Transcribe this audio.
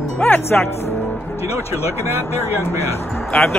That sucks. Do you know what you're looking at there, young man? I have no